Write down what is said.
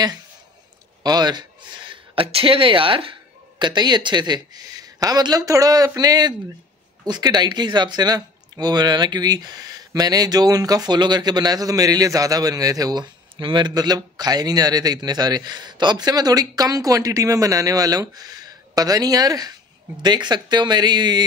और अच्छे थे यार, कतई अच्छे थे। हाँ मतलब थोड़ा अपने उसके डाइट के हिसाब से ना वो बनाना, क्योंकि मैंने जो उनका फॉलो करके बनाया था तो मेरे लिए ज़्यादा बन गए थे वो, मैं मतलब खाए नहीं जा रहे थे इतने सारे। तो अब से मैं थोड़ी कम क्वांटिटी में बनाने वाला हूँ। पता नहीं यार, देख सकते हो मेरी।